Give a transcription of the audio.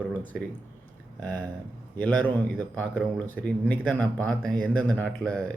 சரி, எல்லோரும் இதை பார்க்குறவங்களும் சரி, இன்றைக்கி தான் நான் பார்த்தேன் எந்தெந்த நாட்டில்.